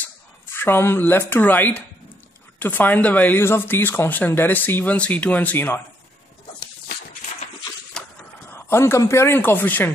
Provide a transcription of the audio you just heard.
from left to right to find the values of these constants, that is C1, C2 and C0. On comparing coefficient,